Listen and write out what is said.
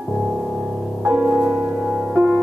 (no speech)